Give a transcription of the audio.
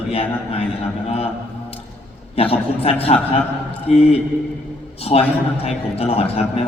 อะแยะมากมายเลยครับ แล้วก็ อยากขอบคุณแฟนคลับครับ ที่ คอยให้กำลังใจผมตลอดครับไม่